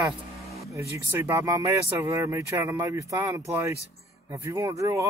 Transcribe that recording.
As you can see by my mess over there, me trying to maybe find a place. Now, if you want to drill a